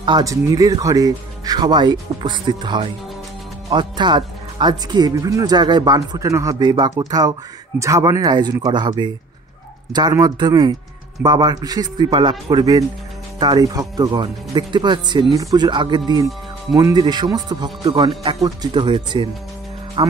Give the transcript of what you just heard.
আজ নীলের ঘরে সবাই উপস্থিত হয়, অর্থাৎ আজকে বিভিন্ন জায়গায় বান ফোটানো হবে বা কোথাও ঝাবানের আয়োজন করা হবে, যার মাধ্যমে বাবার বিশেষ কৃপা লাভ করবেন তার এই ভক্তগণ। দেখতে পাচ্ছেন নীল পুজোর আগের দিন মন্দিরে সমস্ত ভক্তগণ একত্রিত হয়েছেন।